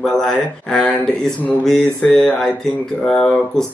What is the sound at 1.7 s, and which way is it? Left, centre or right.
Mantra, centre.